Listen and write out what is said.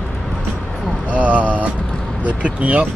They picked me up.